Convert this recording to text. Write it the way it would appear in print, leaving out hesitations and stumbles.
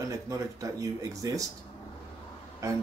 Acknowledge that you exist, and